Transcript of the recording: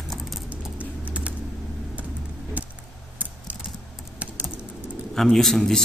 I'm using this